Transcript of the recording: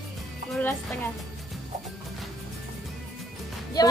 18,5.